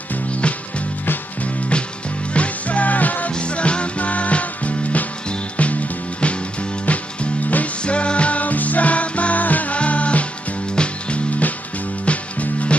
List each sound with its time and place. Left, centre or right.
1.4 s music: left
3.3 s music: left
6.9 s music: left